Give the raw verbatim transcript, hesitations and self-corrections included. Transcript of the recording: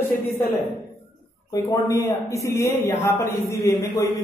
क्षितिज तल है, कोई कोण नहीं है, इसलिए यहां पर इजी वे में कोई भी।